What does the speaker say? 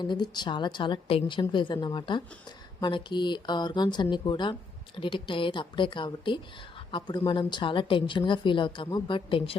అనేది చాలా చాలా టెన్షన్ ఫేజ్ అన్నమాట. మనకి ఆర్గాన్స్ అన్నీ కూడా డిటెక్ట్ అయ్యేది అప్పుడే కాబట్టి అప్పుడు మనం చాలా టెన్షన్గా ఫీల్ అవుతాము. But tension.